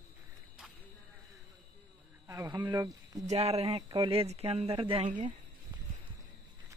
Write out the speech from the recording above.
अब हम लोग जा रहे हैं कॉलेज के अंदर जाएंगे।